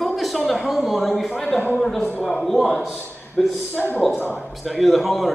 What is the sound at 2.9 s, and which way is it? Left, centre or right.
Speech, centre.